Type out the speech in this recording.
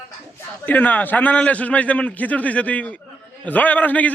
এটা না সান্দানালে সুষমা যেমন খিচুড়ি দিছে, তুই জয় পারস নাকি?